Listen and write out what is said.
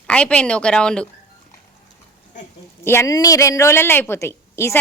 అయిపోయింది ఒక రౌండ్. ఇవన్నీ 2 రోజులలో అయిపోతాయి. ఈసారి.